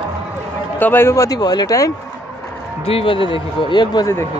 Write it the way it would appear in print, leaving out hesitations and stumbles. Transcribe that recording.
तपाईँको कति भयो अहिले टाइम? 2 बजेदेखिको, 1 बजेदेखि।